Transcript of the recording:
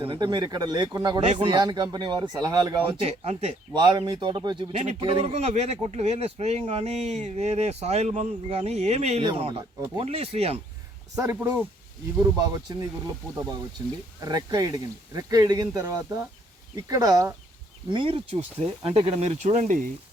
అంటే మీరు ఇక్కడ లేకున్నా కూడా శ్రీయాన్ కంపెనీ వారి సలహాలు కావచ్చు, అంతే. వారు మీ తోటపై చూపించిన నేను ఇప్పటి వరకు ఇంకా వేరే కొట్లు, వేరే స్ప్రేయింగ్ కానీ వేరే సాయిల్ మందు కానీ ఏమీ వేయలేదు అనమాట. ఓన్లీ శ్రీయాన్. సార్ ఇప్పుడు ఇగురు బాగా వచ్చింది, ఇగురులో పూత బాగా వచ్చింది, రెక్క ఇడిగింది. రెక్క ఇడిగిన తర్వాత ఇక్కడ మీరు చూస్తే, అంటే ఇక్కడ మీరు చూడండి,